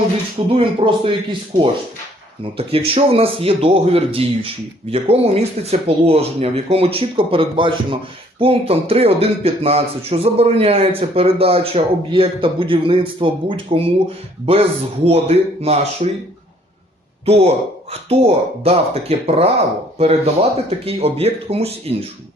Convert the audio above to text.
Відшкодуємо просто якісь кошти. Ну так якщо в нас є договір діючий, в якому міститься положення, в якому чітко передбачено пунктом 3.1.15, що забороняється передача об'єкта будівництва будь-кому без згоди нашої, то хто дав таке право передавати такий об'єкт комусь іншому?